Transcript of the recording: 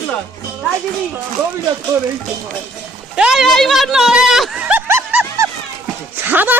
এইবার নয়। সাদা।